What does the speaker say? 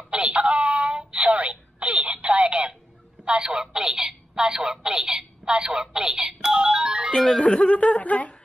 Please. Sorry. Please try again. Password, please. Password, please. Password, please. 打开。